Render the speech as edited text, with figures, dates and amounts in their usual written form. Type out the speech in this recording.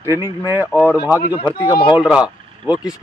Training में और वहाँ की जो भर्ती का माहौल रहा वो किस।